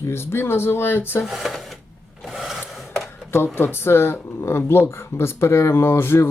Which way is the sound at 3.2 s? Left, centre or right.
Left.